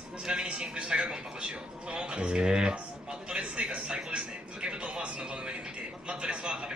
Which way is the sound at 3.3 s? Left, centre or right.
Right.